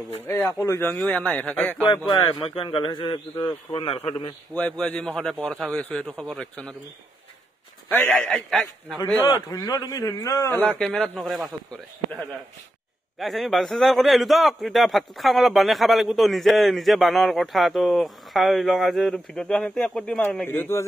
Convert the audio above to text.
এই আকৌ লৈ যাওঁ, ইও এনাই থাকে। পুৱাই পুৱাই মই কিমান গালি খাইছো সেইটোতো খবৰ নাৰাখা তুমি। পুৱাই পুৱাই যি মই সদায় পৰঠা হৈ আছো সেইটো খবৰ ৰাখিছা না তুমি? ধন্য ধন্য তুমি ধন্য। এলা কেমেৰাত নকৰে, পাছত কৰে। গাইছ, আমি বাজাৰ চাজাৰ কৰি আহিলো তো, এতিয়া ভাত খাওঁ, অলপ বানে খাব লাগিব তো, নিজে নিজে বানৰ কথা তো খাই লওঁ। আজি ভিডিঅ'টো এখনতে কৰি দিম আৰু নেকি? ভিডিঅ'টো।